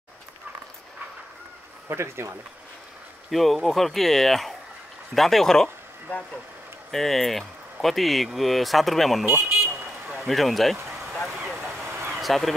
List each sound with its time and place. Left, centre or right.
1.9 s speech: right
3.3 s speech: centre
9.2 s car alarm: right
10.2 s speech: centre
12.1 s a sound: centre